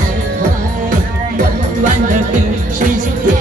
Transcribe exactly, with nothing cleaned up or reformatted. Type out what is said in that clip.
弯弯的河水。